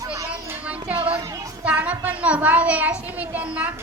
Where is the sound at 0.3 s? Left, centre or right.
Centre.